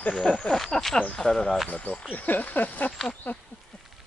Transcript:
Yeah, I'm terrorising the ducks.